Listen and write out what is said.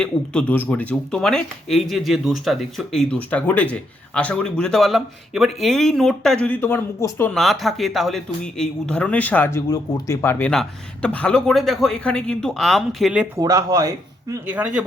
উক্ত দোষ ঘটেছে। উক্ত মানে এই যে যে দোষটা দেখছো, এই দোষটা ঘটেছে। আশা করি বুঝতে পারলাম। এবার এই নোটটা যদি তোমার মুখস্থ না থাকে, তাহলে তুমি এই উদাহরণের সাহায্যেগুলো করতে পারবে না। তো ভালো করে দেখো, এখানে কিন্তু আম খেলে ফোড়া হয়। এখানে যে